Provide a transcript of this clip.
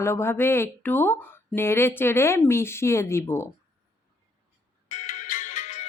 ভালোভাবে একটু নেড়ে চেড়ে মিশিয়ে দিব।